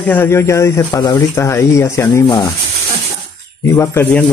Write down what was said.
Gracias a Dios ya dice palabritas ahí, ya se anima y va perdiendo.